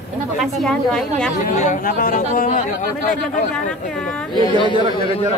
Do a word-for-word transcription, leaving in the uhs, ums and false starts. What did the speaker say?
Makasih ya, doain ya. Kenapa orang tua, Mak? Mereka jaga jarak ya. Iya, jaga jarak, jaga jarak.